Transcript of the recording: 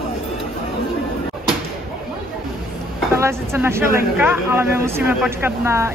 Tohle je sice naše linka, ale my musíme počkat na